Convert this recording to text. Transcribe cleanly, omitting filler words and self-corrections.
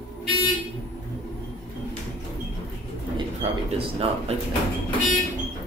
It probably does not like that.